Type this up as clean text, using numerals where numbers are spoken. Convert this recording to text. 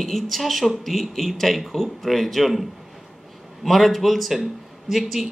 ইচ্ছা শক্তি এইটাই খুব প্রয়োজন। মহারাজ বলছেন যে একটি